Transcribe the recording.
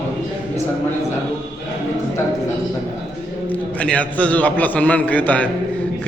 मी सन्मानित झालो, मी कृतार्थ झालो. धन्यवाद. आणि आजचा जो आपला सन्मान करीत आहे.